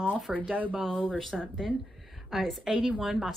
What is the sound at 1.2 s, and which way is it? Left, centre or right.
Speech, centre.